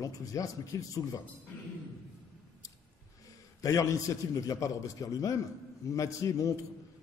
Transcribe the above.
L'enthousiasme qu'il souleva. D'ailleurs, l'initiative ne vient pas de Robespierre lui-même. Mathieu montre